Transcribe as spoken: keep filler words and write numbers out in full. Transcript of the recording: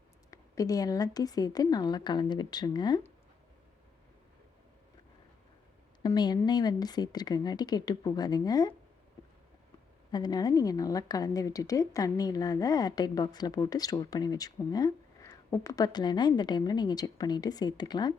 இது எல்லாத்தையும் சேர்த்து நல்லா கலந்து விட்டுருங்க. நம்ம எண்ணெய் வந்து சேர்த்துருக்கங்காட்டி கெட்டு போகாதுங்க. அதனால் நீங்கள் நல்லா கலந்து விட்டுட்டு தண்ணி இல்லாத ஏர்டைட் பாக்ஸில் போட்டு ஸ்டோர் பண்ணி வச்சுக்கோங்க. உப்பு பத்தலைன்னா இந்த டைமில் நீங்கள் செக் பண்ணிவிட்டு சேர்த்துக்கலாம்.